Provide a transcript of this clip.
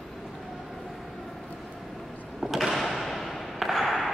(no speech)